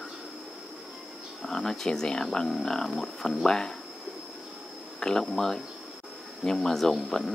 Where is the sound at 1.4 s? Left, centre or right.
Centre.